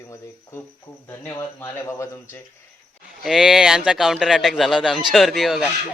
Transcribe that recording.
मध्ये खूप खूप धन्यवाद माले बाबा तुमचे. ए, यांचा काउंटर अटॅक झाला होता आमच्यावरती बघा.